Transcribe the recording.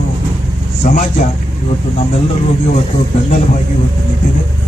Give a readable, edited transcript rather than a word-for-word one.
ಸಮಾಜ ಇವತ್ತು ನಮ್ಮೆಲ್ಲರಿಗೂ ಇವತ್ತು ಬೆನ್ನೆಲುಬಾಗಿ ಇವತ್ತು ನಿಂತಿದೆ.